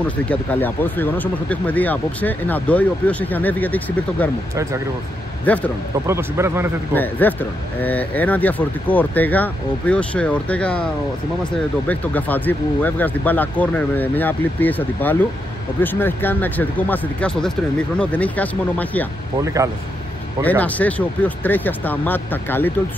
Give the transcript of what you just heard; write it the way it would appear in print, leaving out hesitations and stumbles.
Στη δικιά του καλή απόδοση. Το γεγονός όμως ότι έχουμε δει απόψε έναν Ντόι ο οποίος έχει ανέβει γιατί έχει συμπαίχτη τον Κάρμο. Έτσι ακριβώς. Δεύτερον. Το πρώτο συμπέρασμα είναι θετικό. Ναι, δεύτερον, ένα διαφορετικό Ορτέγα, ο οποίος Ορτέγα, θυμάμαστε τον παίκτη τον Καφατζή που έβγαζε την μπάλα κόρνερ με μια απλή πίεση αντιπάλου, ο οποίος σήμερα έχει κάνει ένα εξαιρετικό μάτς, ειδικά στο δεύτερο ημίχρονο, δεν έχει χάσει μονομαχία. Πολύ καλός. Ένα Σέσε ο οποίος τρέχει ασταμάτητα, καλύπτει όλους τους